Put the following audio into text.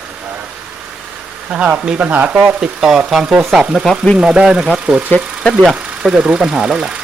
ถ้าหากมีปัญหาก็ติดต่อทางโทรศัพท์นะครับ วิ่งมาได้นะครับ ตรวจเช็คแป๊บเดียวก็จะรู้ปัญหาแล้วแหละ